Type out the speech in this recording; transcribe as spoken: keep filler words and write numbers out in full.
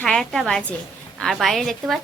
সাড়ে আটটা বাজে, আর বাইরে দেখতে পাচ্ছ।